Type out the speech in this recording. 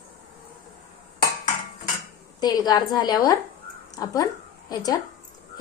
तेल गार झाल्यावर आपण याच्यात.